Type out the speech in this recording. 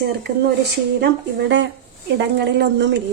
ചേർക്കുന്ന ഒരു ശീലം ഇവിടെ ഇടങ്ങളിലൊന്നുമില്ല.